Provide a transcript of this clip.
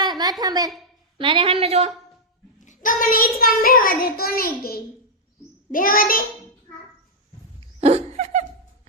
વાત સાંભળ, મારે સામે જો. તો મને હિંચકામાં બેહવા દે તો નહીં કે બેહવા દે.